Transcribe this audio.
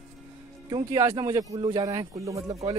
क्योंकि आज ना मुझे कुल्लू जाना है। कुल्लू मतलब कॉलेज।